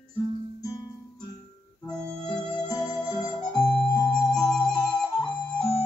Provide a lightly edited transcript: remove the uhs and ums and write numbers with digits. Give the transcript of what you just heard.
(no speech)